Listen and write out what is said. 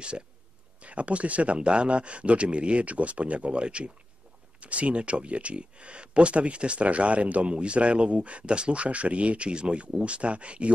Se. A poslije 7 dana dođe mi riječ Gospodnja govoreći: Sine čovječji, postavih te stražarem domu Izraelovu da slušaš riječi iz mojih usta i